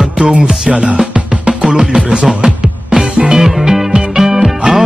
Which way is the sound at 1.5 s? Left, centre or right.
Right.